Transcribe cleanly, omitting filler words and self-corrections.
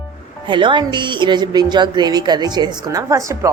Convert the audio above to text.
Hello అండి, ఈరోజు brinjal gravy curry చేసేసుకుందాం. ఫస్ట్.